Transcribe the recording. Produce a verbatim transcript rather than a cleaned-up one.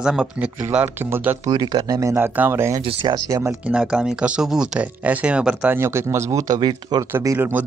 अपनी इक़्तिदार की मुद्दत पूरी करने में नाकाम रहे हैं, जो सियासी अमल की नाकामी का सबूत है। ऐसे में बरतानिया को एक मजबूत और तवील।